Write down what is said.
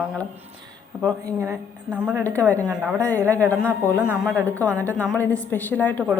അപ്പോൾ ഇങ്ങനെ നമ്മുടെ അടുക്ക വരും കണ്ടോ, അവിടെ ഇല കിടന്നാൽ പോലും നമ്മുടെ അടുക്ക വന്നിട്ട് നമ്മളിനി സ്പെഷ്യലായിട്ട്.